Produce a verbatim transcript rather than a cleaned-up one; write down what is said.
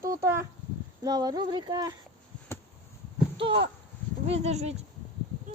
Тут нова рубрика. Хто видержить.